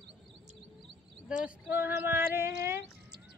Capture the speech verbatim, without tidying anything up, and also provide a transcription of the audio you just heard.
दोस्तों हमारे हैं।